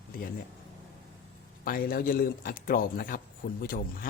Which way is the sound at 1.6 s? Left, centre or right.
Left.